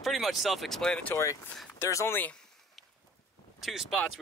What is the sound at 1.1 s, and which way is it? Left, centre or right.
Speech, left.